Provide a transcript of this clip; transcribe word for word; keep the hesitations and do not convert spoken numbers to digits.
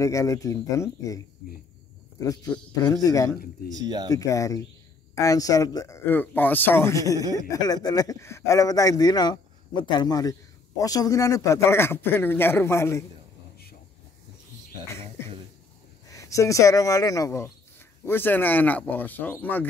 Kalih dinten nggih. Nggih. Terus ber- berhenti kan? Berhenti. Siap. Tiga hari. Ansal eh, poso. Ala tele ala petang dina medal malih. Poso winginane batal kabeh niku nyaur malih. Sing sero malih napa? Wis enak-enak poso.